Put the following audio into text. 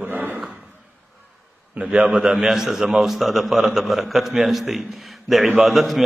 ګناه نه کوم. نو بیا به دا میاشت زما او ستا دپاره د برکت میاشت وي، د عبادت.